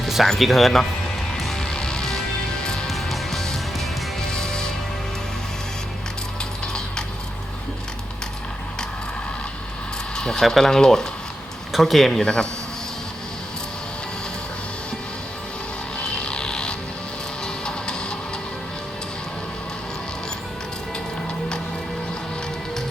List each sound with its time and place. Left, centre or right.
0.0 s speech: centre
1.3 s music: centre
2.8 s music: centre
10.2 s a sound: centre
10.4 s speech: centre
11.7 s speech: centre
12.2 s speech: centre
16.0 s a sound: centre
17.4 s music: centre